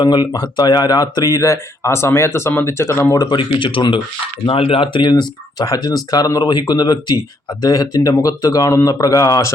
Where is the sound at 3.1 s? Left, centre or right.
Left.